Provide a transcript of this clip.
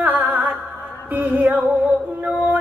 ดเดียวโน